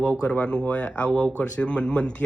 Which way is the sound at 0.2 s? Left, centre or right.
Left.